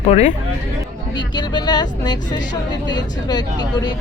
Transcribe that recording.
পরে বিকেলবেলা স্ন্যাক্সের সঙ্গে দিয়েছিল একটি করে।